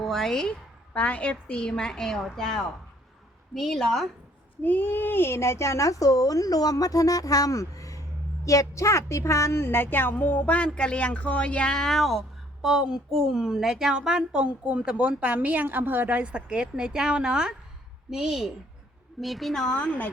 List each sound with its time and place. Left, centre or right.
0.0 s a woman's voice: centre
0.9 s a woman's voice: centre
4.6 s speech: left; by 12.2 s centre
12.6 s a woman's voice: centre
19.7 s speech: centre